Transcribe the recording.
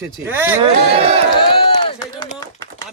এসেছি। সেই জন্য।